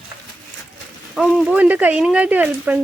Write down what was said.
അമ്പോ, എന്റെ കയ്യിനും കാട്ടി വലിപ്പം.